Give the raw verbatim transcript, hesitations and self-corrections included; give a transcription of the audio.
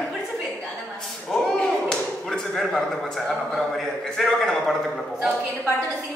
பிடிச்ச பேர் அதை மறந்து. ஓ, பிடிச்ச பேர் மறந்து போச்சா? நம்புற மாதிரியா இருக்கு. சரி, ஓகே, நம்ம படத்துக்குள்ள போவோம். ஓகே, இந்த படத்தோட.